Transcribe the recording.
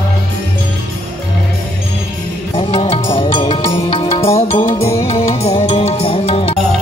પ્રભુ દે દર્શન.